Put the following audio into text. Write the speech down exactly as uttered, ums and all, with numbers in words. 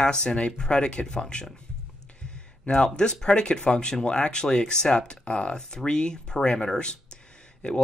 Pass in a predicate function. Now, this predicate function will actually accept uh, three parameters. It will